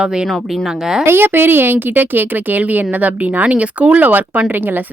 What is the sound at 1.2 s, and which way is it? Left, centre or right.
A woman's voice, right.